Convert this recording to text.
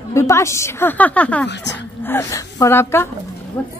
विपाशा। और आपका?